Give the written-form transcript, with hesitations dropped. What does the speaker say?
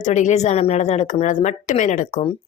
இலேசானம் நல்லது நடக்கும், நல்லது மட்டுமே நடக்கும்.